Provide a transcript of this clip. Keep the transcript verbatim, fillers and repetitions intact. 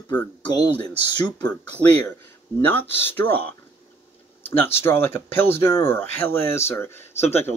Golden, super clear, not straw. Not straw like a Pilsner or a Helles or some type of